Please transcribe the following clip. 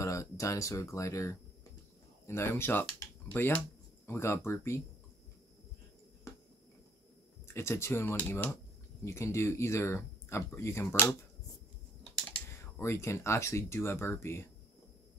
Got a dinosaur glider in the item shop. But yeah, we got Burpee. It's a 2-in-1 emote. You can do either, you can burp, or you can actually do a burpee.